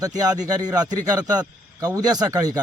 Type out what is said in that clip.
तर ते अधिकारी रात्री करतात का उद्या सकाळी?